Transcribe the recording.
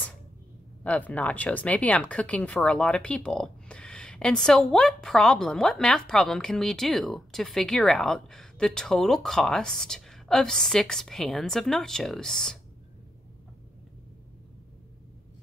Of nachos. Maybe I'm cooking for a lot of people. And so what math problem can we do to figure out the total cost of 6 pans of nachos?